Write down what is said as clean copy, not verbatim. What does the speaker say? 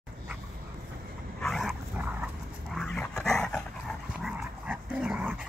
(no speech)